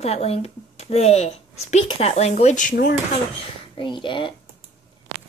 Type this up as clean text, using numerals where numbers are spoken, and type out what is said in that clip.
Speak that language, nor how to read it.